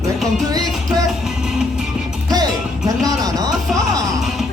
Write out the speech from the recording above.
Welcome to Express. Hey, 나나나나.